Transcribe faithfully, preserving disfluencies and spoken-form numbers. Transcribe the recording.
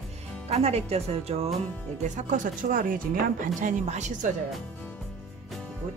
까나리 액젓을 좀 이렇게 섞어서 추가로 해주면 반찬이 맛있어져요. 그리고